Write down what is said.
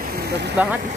Bagus banget di